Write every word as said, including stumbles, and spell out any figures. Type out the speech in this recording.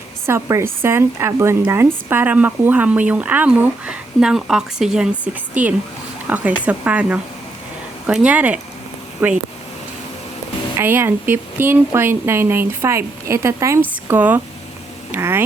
Sa percent abundance para makuha mo yung A M U ng oxygen sixteen. Okay, so paano? Kunyari, wait. Ayan, fifteen point nine nine five. Ito times ko ay